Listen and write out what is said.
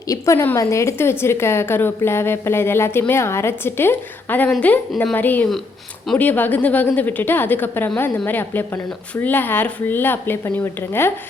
இப்போ நம்ம அந்த எடுத்து வச்சுருக்க கருவேப்பிலை, வேப்பிலை இது எல்லாத்தையுமே அரைச்சிட்டு அதை வந்து இந்த மாதிரி முடியை வகுந்து வகுந்து விட்டுட்டு அதுக்கப்புறமா இந்த மாதிரி அப்ளை பண்ணணும். ஃபுல்லாக ஹேர் ஃபுல்லாக அப்ளை பண்ணி விட்டுருங்க.